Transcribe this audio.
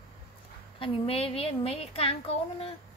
ខ្លាចមីមេវាកាងកូនណា។